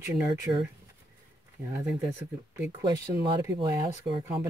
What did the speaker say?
Nurture. You know, I think that's a big question a lot of people ask, or a combination.